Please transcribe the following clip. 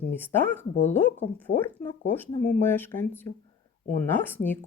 В містах було комфортно кожному мешканцю. У нас ніколи.